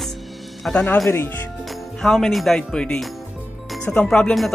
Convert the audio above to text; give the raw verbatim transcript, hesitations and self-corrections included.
At an average, how many died per day? So, itong problem na to,